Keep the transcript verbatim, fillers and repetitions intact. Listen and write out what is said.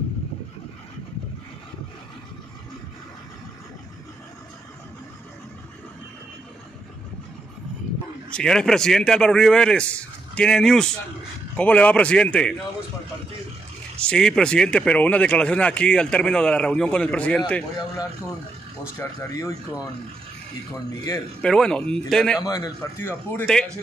Señores presidente Álvaro Uribe Vélez, T N News. ¿Cómo le va, presidente? Sí, presidente, pero una declaración aquí al término de la reunión con el presidente. Voy a, voy a hablar con Oscar Darío y con, y con Miguel. Pero bueno, y T N en el partido, apure. T